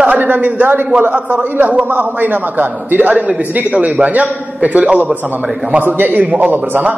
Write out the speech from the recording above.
Adna min dzalik wala aktsara illa huwa ma'ahum aina ma kanu. Tidak ada yang lebih sedikit atau lebih banyak kecuali Allah bersama mereka. Maksudnya ilmu Allah bersama.